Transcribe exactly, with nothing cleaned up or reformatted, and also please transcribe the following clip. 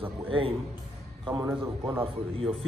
Ku aim kama unaweza kuona hiyo.